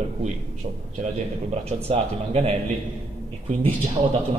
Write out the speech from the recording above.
Per cui insomma, c'è la gente col braccio alzato, i manganelli, e quindi già ho dato una